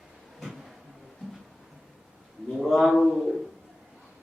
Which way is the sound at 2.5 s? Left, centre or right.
Centre.